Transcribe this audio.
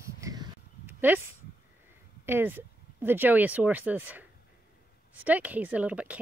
This is the Joeysaurus's stick. He's a little bit